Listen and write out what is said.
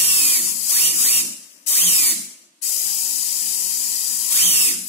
(no speech)